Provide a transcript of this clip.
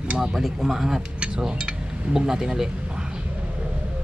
Bumabalik, umaangat. So, lubog natin ulit.